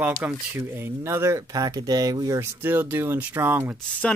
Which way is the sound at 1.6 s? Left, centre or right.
Right.